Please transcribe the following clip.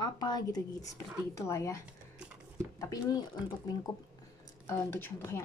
Apa gitu-gitu, seperti itulah ya. Tapi ini untuk lingkup untuk contoh yang